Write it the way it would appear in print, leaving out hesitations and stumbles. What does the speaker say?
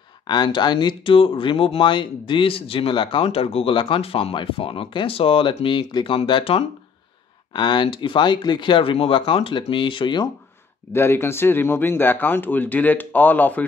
And I need to remove my this Gmail account or Google account from my phone. Okay, so let me click on that one. And if I click here remove account, let me show you. There you can see removing the account will delete all of